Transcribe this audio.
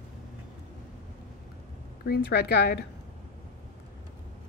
Green thread guide.